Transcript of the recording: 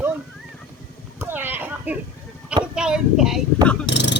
Ang tawag.